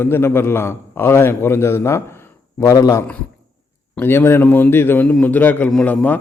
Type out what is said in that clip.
வந்து என்ன பண்ணலாம், ஆகாயம் குறைஞ்சதுன்னா வரலாம். இதே மாதிரி நம்ம வந்து இதை வந்து முத்ராக்கள் மூலமாக.